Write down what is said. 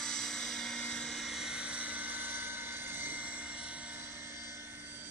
(no speech)